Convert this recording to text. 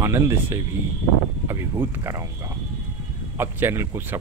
आनंद से भी अभिभूत कराऊंगा। अब चैनल को।